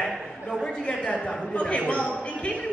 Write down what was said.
No, where'd you get that done? Who did that for you? Okay, well, in case you